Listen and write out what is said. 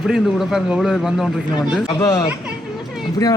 இப்படி இந்த கூட பாருங்க எவ்வளோ பேர் வந்து கொண்டிருக்கணும் வந்து. அப்போ இப்படியான.